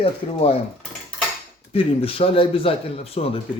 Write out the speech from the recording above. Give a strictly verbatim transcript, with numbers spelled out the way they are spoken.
Открываем. Перемешали обязательно. Все надо перемешать.